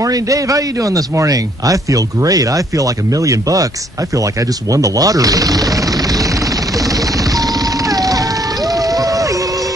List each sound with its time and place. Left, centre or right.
0.0 s a man's voice: right
4.7 s speech: right
7.9 s music: right
8.7 s a sound: right